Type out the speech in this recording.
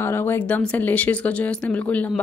आ रहा होगा एकदम से लेशेज़ को जो है उसने बिल्कुल लंबा।